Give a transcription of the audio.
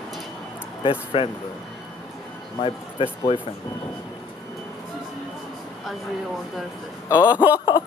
Best friend. My best boyfriend. As your girlfriend. Oh.